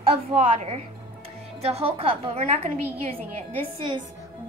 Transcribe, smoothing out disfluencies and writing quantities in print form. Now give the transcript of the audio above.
Of water. It's a whole cup, but we're not going to be using it. This is